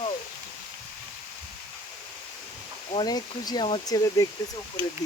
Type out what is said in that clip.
অনেক খুশি আমার ছেলে, দেখতেছে উপরের দিকে।